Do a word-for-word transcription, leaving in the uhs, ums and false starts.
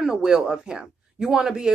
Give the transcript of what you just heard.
The will of him. You want to be